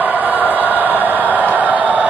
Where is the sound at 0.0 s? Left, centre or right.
Right.